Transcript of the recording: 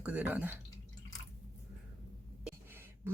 늘어나.